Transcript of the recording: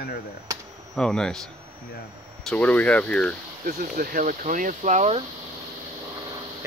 There. Oh, nice. Yeah. So what do we have here? This is the heliconia flower.